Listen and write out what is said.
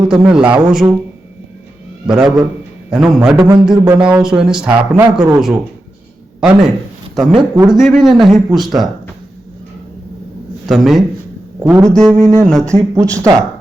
તમે લાવો છો, બરાબર, એનો મઢ મંદિર બનાવો છો, એની સ્થાપના કરો છો અને તમે કુળદેવીને નહીં પૂછતા, તમે કુળદેવીને નથી પૂછતા.